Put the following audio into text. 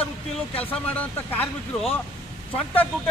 ವೃತ್ತಿಯಲ್ಲೂ ಕೆಲಸ ಮಾಡೋಂಥ ಕಾರ್ಮಿಕರು ಸ್ವಂತ ದುಡ್ಡು.